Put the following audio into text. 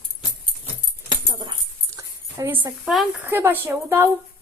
Dobra. A więc tak, prank chyba się udał.